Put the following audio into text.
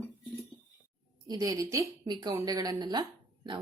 ಇದೇ ರೀತಿ ಮಿಕ್ಕ ಉಂಡೆಗಳನ್ನೆಲ್ಲ ನಾವು.